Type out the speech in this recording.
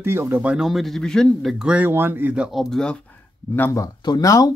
Of the binomial distribution, the gray one is the observed number. So now